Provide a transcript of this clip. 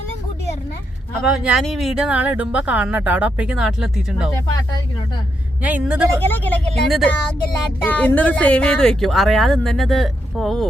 അപ്പൊ ഞാൻ ഈ വീഡിയോ നാളെ ഇടുമ്പോ കാണണം കേട്ടോ. അവിടെ അപ്പേക്ക് നാട്ടിലെത്തിയിട്ടുണ്ടാവും. ഞാൻ ഇന്നത് സേവ് ചെയ്ത് വെക്കും. അറിയാതെ ഇന്ന് തന്നെ അത് പോവോ.